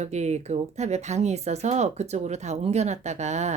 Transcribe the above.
여기 그 옥탑에 방이 있어서 그쪽으로 다 옮겨놨다가.